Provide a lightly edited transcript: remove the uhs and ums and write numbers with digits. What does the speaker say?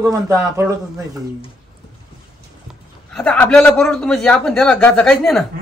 लोक म्हणता परवडतच नाही ती. आता आपल्याला परवडतो म्हणजे आपण त्याला गाचा काहीच नाही ना.